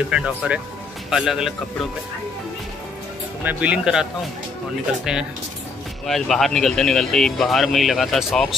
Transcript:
Different offer है अलग अलग कपड़ों पे। तो मैं बिलिंग कराता हूँ और निकलते हैं। आज बाहर निकलते निकलते ही बाहर में ही लगा था सॉक्स।